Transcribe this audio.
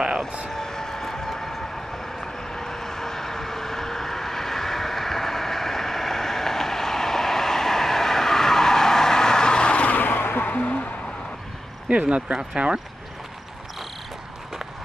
Clouds. Here's another Nutgraf Tower.